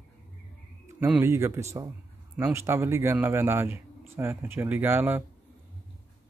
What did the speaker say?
Não liga, pessoal. Não estava ligando, na verdade, certo? A gente ia ligar ela.